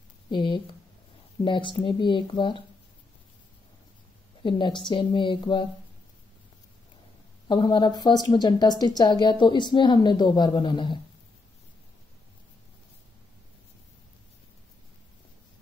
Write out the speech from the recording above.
एक, नेक्स्ट में भी एक बार, फिर नेक्स्ट चेन में एक बार। अब हमारा first magenta stitch आ गया, तो इसमें हमने दो बार बनाना है।